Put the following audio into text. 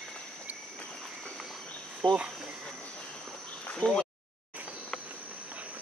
Four.